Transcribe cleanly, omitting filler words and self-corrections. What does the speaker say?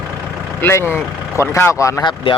เร่งขนข้าวก่อนนะครับ เดี๋ยว